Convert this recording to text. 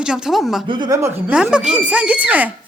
Hocam, tamam mı? Dur dur, ben bakayım. Dur, sen Ben bakayım, dur. Sen gitme.